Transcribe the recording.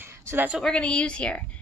So that's what we're going to use here.